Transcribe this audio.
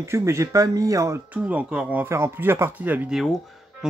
Mais j'ai pas mis tout encore, on va faire en plusieurs parties la vidéo. Donc